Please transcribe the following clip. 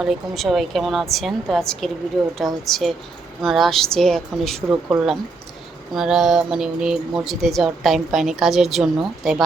আলাইকুম, সবাই কেমন আছেন? তো আজকের ভিডিওটা হচ্ছে ওনারা আসছে, এখনই শুরু করলাম। ওনারা মানে উনি মসজিদে যাওয়ার টাইম পায়নি কাজের জন্য, তাই।